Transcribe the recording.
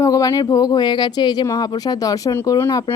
ভগবানের ভোগ হয়ে গেছে, এই যে মহাপ্রসাদ দর্শন করুন আপনারা।